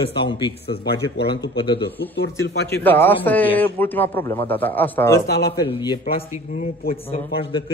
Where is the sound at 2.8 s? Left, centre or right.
Centre.